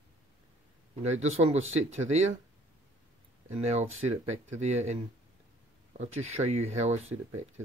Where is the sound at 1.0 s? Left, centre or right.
Right.